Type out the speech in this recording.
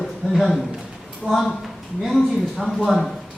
현상입니다. 또한 명실상부한